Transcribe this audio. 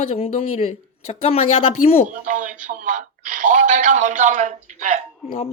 엉덩이를. 잠깐만, 야, 나 비모. 엉덩이 천만. 어, 내가 먼저 하면 돼. 나.